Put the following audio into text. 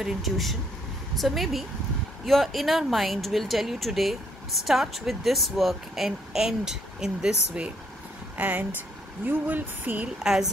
Intuition. So maybe your inner mind will tell you today, start with this work and end in this way, and you will feel as